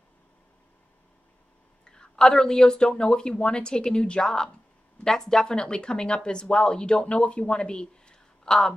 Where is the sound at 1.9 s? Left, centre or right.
Centre.